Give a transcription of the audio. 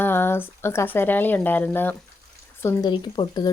കസേരകളി ഉണ്ടായിരുന്നു. സുന്ദരിക്ക് പൊട്ടുതൊട്ട്.